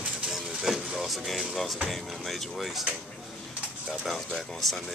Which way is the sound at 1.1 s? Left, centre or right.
Centre.